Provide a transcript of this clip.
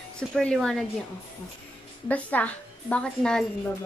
Super liwanag niya, oh. Basta, bakit na baba?